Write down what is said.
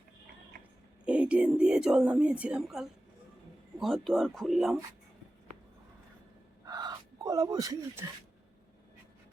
এই ড্রেন দিয়ে জল নামিয়েছিলাম কাল। ঘর দুয়ার খুললাম, গলা বসে গেছে।